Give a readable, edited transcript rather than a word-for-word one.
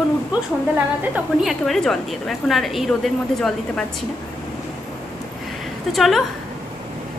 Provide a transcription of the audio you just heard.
উঠবো সন্ধ্যা লাগাতে তখনই একেবারে জল দিয়ে দেবো, এখন আর এই রোদের মধ্যে জল দিতে পারছি না। তো চলো।